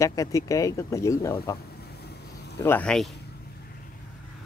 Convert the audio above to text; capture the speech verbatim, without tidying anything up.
Các cái thiết kế rất là dữ nè bà con, rất là hay.